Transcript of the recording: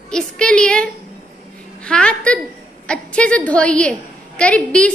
इसके लिए हाथ अच्छे से धोइए करीब 20।